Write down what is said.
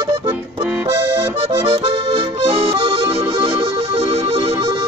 (no speech)